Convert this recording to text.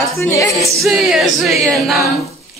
Niech żyje, żyje nam.